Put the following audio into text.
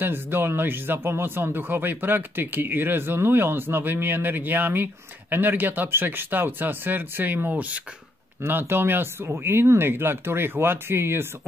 Tę zdolność za pomocą duchowej praktyki i rezonują z nowymi energiami, energia ta przekształca serce i mózg. Natomiast u innych, dla których łatwiej jest